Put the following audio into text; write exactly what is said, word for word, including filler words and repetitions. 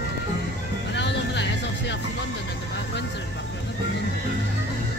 And all over there is obviously off to London and about Windsor and back. London.